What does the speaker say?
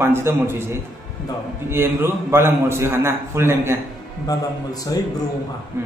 Panji to Molsoi se. Bru Balang Molsoi ha na, full name khe. Balang Molsoi Bru ong ha.